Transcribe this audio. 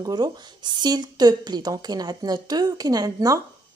نقولوا s'il te plaît. Donc كاين عندنا te، كاين عندنا.